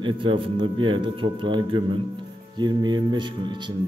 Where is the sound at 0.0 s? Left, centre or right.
Right.